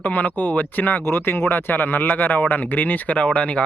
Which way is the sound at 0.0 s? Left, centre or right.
Left.